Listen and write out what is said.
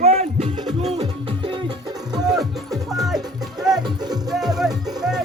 1, 2, 3, 4, 5, 6, 7, 8.